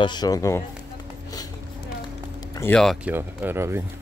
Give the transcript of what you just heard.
Baš ono, jak je Robin.